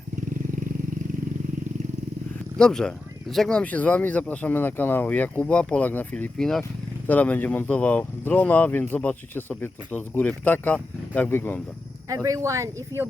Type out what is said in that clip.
Dobrze, żegnam się z Wami, zapraszamy na kanał Jakuba, Polak na Filipinach. Teraz będzie montował drona, więc zobaczycie sobie to z góry ptaka, jak wygląda. Everyone, if you